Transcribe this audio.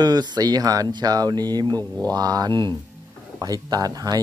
ฤๅษีหาญเช้านี้เมื่อวาน ไปตัดให้